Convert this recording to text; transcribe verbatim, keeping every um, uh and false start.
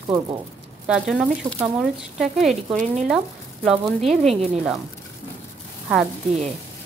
করব। তার জন্য আমি শুকনো মরিচটাকে রেডি করে নিলাম, লবণ দিয়ে ভেঙে নিলাম হাত দিয়ে।